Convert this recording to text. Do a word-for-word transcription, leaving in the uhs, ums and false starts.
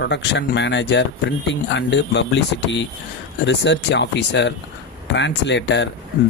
Production manager, printing and publicity, research officer, translator.